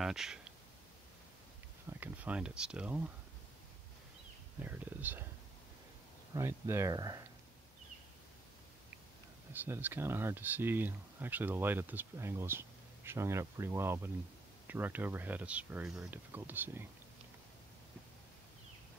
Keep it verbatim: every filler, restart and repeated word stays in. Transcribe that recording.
If I can find it still. There it is. Right there. I said it's kind of hard to see. Actually, the light at this angle is showing it up pretty well, but in direct overhead it's very, very difficult to see.